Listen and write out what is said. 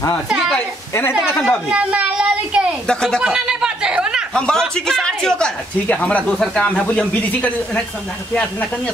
हां ठीक है, एनाहिते के समझाबी। मारल के। देख देख। नहीं बाजे हो ना। हम बाबू छी कि सार छी ओकर। ठीक है, हमरा दोसर काम है बोली, हम बिजी छी, कनी एना समझा के प्यार से ना कनिया।